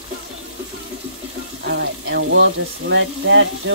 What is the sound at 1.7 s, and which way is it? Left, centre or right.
Speech, right.